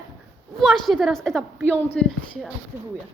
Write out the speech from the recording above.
Właśnie teraz etap piąty się aktywuje.